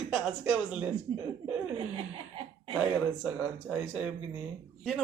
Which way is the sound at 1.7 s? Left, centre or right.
Right.